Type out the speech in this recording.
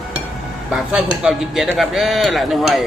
ปากซอยคุ้มเก่า27นะครับเด้อร้านในห้อย